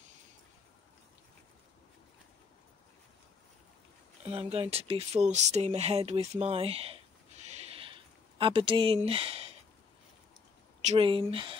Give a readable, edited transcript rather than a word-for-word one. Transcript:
And I'm going to be full steam ahead with my Aberdeen dream.